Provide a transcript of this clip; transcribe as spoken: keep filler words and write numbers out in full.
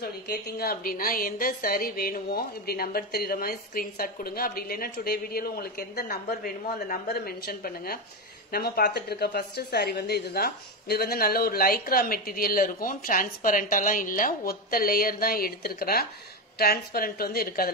சொல்லி கேட்டீங்க அப்படின்னா எந்த saree வேணுமோ இப்படி நம்பர் தெரியுற மாதிரி ஸ்கிரீன்ஷாட் கொடுங்க. அப்படி இல்லைன்னா டுடே வீடியோல உங்களுக்கு எந்த நம்பர் வேணுமோ அந்த நம்பரை மென்ஷன் பண்ணுங்க. நம்ம பார்த்துட்டு இருக்க ஃபர்ஸ்ட் saree வந்து இதுதான். இது வந்து நல்ல ஒரு லைக்ரா மெட்டீரியல்ல இருக்கும். டிரான்ஸ்பரண்டாலாம் இல்ல, ஒத்த லேயர் தான் எடுத்திருக்கிறேன். டிரான்ஸ்பரண்ட் வந்து இருக்காது.